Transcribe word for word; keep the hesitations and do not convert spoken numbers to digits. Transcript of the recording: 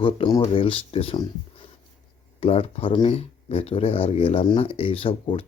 বৃহত্তম rail station. প্ল্যাটফর্মে ভেতরে আর গেলাম না এইসব করতে।